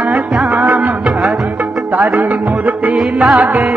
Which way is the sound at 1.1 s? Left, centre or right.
Centre.